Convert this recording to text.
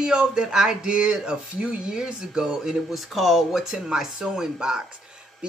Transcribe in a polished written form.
That I did a few years ago, and it was called What's in My Sewing Box.